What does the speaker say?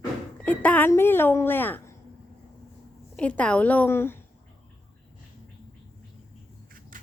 ไอ้ตาลไม่ได้ลงเลยอ่ะ ไอ้เต๋าลง